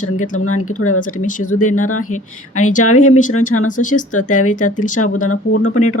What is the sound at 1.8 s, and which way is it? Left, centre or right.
Speech, left.